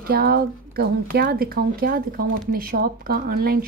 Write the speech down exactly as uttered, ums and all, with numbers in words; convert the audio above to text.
क्या कहूँ, क्या दिखाऊँ, क्या दिखाऊँ अपने शॉप का ऑनलाइन।